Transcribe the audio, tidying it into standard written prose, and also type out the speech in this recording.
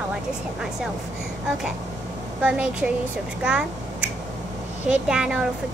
I just hit myself. Okay. But make sure you subscribe. Hit that notification.